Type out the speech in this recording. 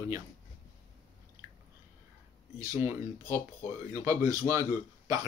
Ils ont une propre, ils n'ont pas besoin de parler.